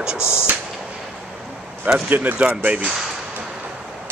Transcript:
That's getting it done, baby.